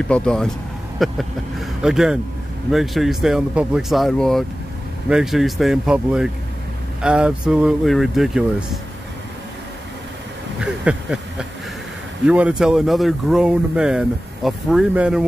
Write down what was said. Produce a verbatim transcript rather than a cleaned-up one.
Seatbelt on. Again, make sure you stay on the public sidewalk. Make sure you stay in public. Absolutely ridiculous. You want to tell another grown man, a free man and